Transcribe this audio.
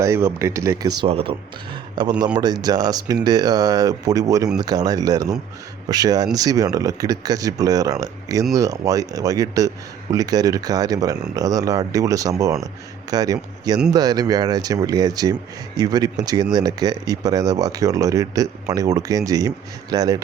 Live അപ്ഡേറ്റിലേക്ക് സ്വാഗതം. അപ്പം നമ്മുടെ ജാസ്മിന്റെ പൊടി പോലും ഇന്ന് കാണാനില്ലായിരുന്നു. പക്ഷേ അൻസിബ ഉണ്ടല്ലോ, കിടുക്കാച്ചി പ്ലെയറാണ്. ഇന്ന് വൈകിട്ട് പുള്ളിക്കാരി ഒരു കാര്യം പറയുന്നുണ്ട്. അത് നല്ല അടിപൊളി സംഭവമാണ്. കാര്യം എന്തായാലും വ്യാഴാഴ്ചയും വെള്ളിയാഴ്ചയും ഇവരിപ്പം ചെയ്യുന്നതിനൊക്കെ ഈ പറയുന്ന ബാക്കിയുള്ളവരിട്ട് പണി കൊടുക്കുകയും ചെയ്യും. ലാലേട്ടൻ.